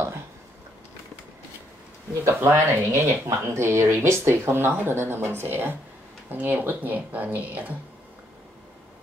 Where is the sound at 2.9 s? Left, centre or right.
Right.